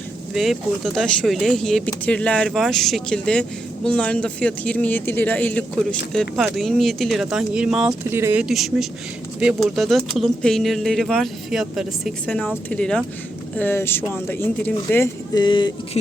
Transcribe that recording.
Ve burada da şöyle ye bitirler var. Şu şekilde bunların da fiyatı 27 lira 50 kuruş, pardon 27 liradan 26 liraya düşmüş. Ve burada da tulum peynirleri var. Fiyatları 86 lira. Şu anda indirimde.